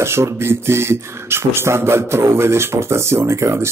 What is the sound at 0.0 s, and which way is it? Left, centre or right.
Speech, right.